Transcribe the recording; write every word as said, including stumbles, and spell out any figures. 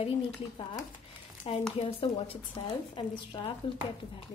Very neatly packed, and here's the watch itself, and the strap will get.